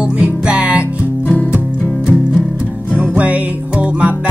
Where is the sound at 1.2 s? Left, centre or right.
Left.